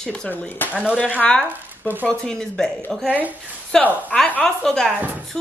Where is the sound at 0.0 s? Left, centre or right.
Centre.